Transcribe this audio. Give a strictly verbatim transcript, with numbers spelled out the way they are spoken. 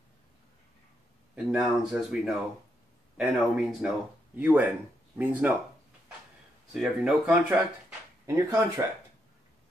In nouns, as we know, N O means no, U N means no. So you have your no contract and your contract.